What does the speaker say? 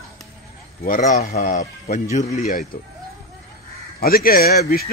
ವರಾಹ ಪಂಜುರ್ಲಿ ಆಯಿತು. ಅದಕ್ಕೆ ವಿಷ್ಣು.